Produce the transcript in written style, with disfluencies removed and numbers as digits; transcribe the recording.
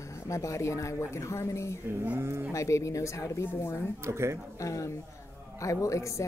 My body and I work in harmony. My baby knows how to be born. Okay. I will accept.